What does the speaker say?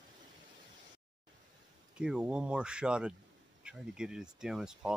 Give it one more shot of trying to get it as dim as possible.